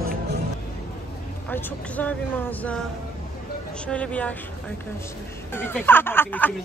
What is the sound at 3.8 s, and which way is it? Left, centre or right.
Speech, centre.